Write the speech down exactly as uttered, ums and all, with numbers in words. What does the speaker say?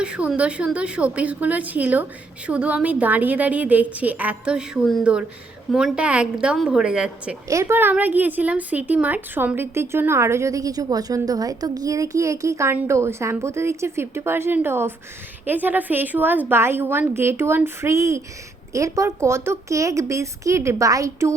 সুন্দর সুন্দর শোপিসগুলো ছিল, শুধু আমি দাঁড়িয়ে দাঁড়িয়ে দেখছি, এত সুন্দর, মনটা একদম ভরে যাচ্ছে। এরপর আমরা গিয়েছিলাম সিটি মার্ট, সমৃদ্ধির জন্য আরও যদি কিছু পছন্দ হয়। তো গিয়ে দেখি একই কাণ্ড, শ্যাম্পুতে দিচ্ছে fifty percent of, এছাড়া face wash buy one get one free, এরপর কত cake biscuit by two.